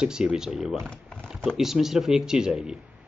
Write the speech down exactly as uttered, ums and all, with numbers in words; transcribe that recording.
ये भी चाहिए वन। तो इसमें सिर्फ एक चीज़ आएगी।